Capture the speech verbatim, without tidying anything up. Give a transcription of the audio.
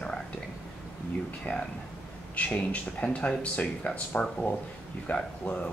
Interacting. You can change the pen type, so you've got sparkle, you've got glow.